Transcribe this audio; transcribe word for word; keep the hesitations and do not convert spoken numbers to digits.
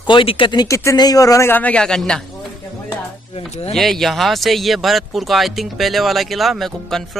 कोई दिक्कत नहीं, कितने ही और रोने का हमें क्या करना। ये यहाँ से ये भरतपुर का I think पहले वाला किला, मेरे को कंफर्म।